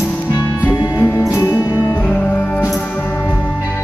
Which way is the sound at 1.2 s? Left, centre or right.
Left.